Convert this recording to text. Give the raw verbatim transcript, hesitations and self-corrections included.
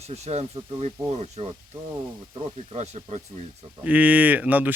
Ощущаємо, що тили поруч, от, то трохи краще працюється там. І на душі.